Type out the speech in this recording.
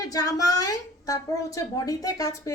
জামায়, তারপর হচ্ছে বডিতে কাজ পেয়ে।